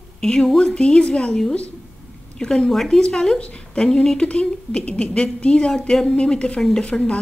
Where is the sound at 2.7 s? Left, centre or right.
Centre.